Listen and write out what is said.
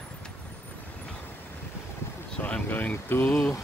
So I'm going to